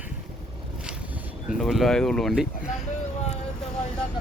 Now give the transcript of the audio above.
2 കൊല്ലമായതുള്ളൂ വണ്ടി.